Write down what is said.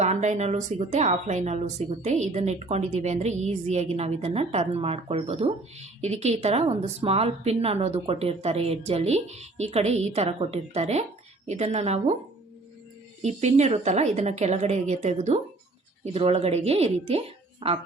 ಆನ್ಲೈನಲ್ಲೂ ಸಿಗುತ್ತೆ, ಆಫ್ಲೈನಲ್ಲೂ ಸಿಗುತ್ತೆ. ಇದನ್ನು ಇಟ್ಕೊಂಡಿದ್ದೀವಿ ಅಂದರೆ ಈಸಿಯಾಗಿ ನಾವು ಇದನ್ನು ಟರ್ನ್ ಮಾಡ್ಕೊಳ್ಬೋದು. ಇದಕ್ಕೆ ಈ ಥರ ಒಂದು ಸ್ಮಾಲ್ ಪಿನ್ ಅನ್ನೋದು ಕೊಟ್ಟಿರ್ತಾರೆ ಎಡ್ಜಲ್ಲಿ. ಈ ಕಡೆ ಈ ಥರ ಕೊಟ್ಟಿರ್ತಾರೆ. ಇದನ್ನು ನಾವು ಈ ಪಿನ್ ಇರುತ್ತಲ್ಲ, ಇದನ್ನು ಕೆಳಗಡೆಗೆ ತೆಗೆದು ಇದರೊಳಗಡೆಗೆ ಈ ರೀತಿ.